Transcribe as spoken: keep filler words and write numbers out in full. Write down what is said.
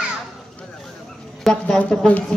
Clock down to point.